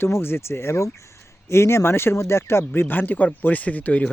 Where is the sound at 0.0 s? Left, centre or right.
Left.